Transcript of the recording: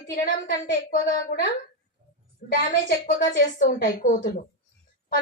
తినడం కంటే ఎక్కువగా కూడా డ్యామేజ్ ఎక్కువగా చేస్తూ ఉంటాయి కోతులు.